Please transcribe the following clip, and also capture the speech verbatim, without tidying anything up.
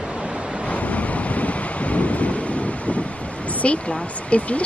Sea glass is